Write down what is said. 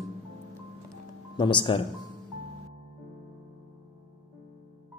നമസ്കാരം.